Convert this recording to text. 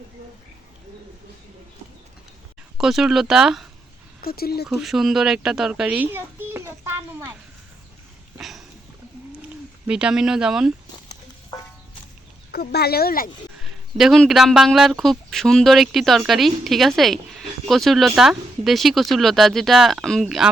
কচুর লতা খুব সুন্দর একটা তরকারি, ভিটামিনও যেমন খুব ভালো লাগে। দেখুন গ্রাম বাংলার খুব সুন্দর একটি তরকারি, ঠিক আছে, কচুর লতা, দেশি কচুর লতা, যেটা।